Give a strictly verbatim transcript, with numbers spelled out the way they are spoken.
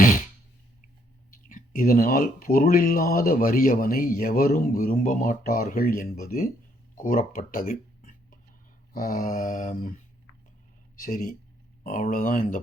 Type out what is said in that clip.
இதனால் பொருளில்லாத வறியவனை எவரும் விரும்ப மாட்டார்கள் என்பது கூறப்பட்டது. சரி, அவ்வளோதான் இந்த.